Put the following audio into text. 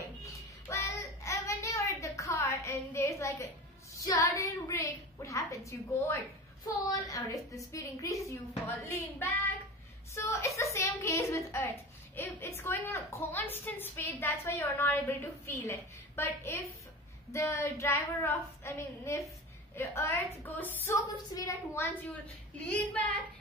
Well, when they are in the car and there's like a sudden brake, what happens? You go and fall, or if the speed increases, you fall, lean back. So it's the same case with Earth. If it's going on a constant speed, that's why you're not able to feel it. But if the driver of, I mean, if Earth goes so much speed at once, you will lean back.